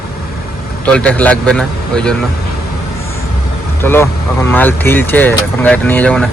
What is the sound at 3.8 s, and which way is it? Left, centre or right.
Speech, centre.